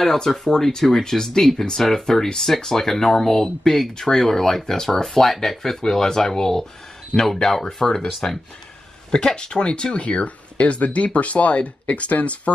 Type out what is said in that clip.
Slideouts are 42 inches deep instead of 36 like a normal big trailer like this, or a flat deck fifth wheel as I will no doubt refer to this thing. The catch-22 here is the deeper slide extends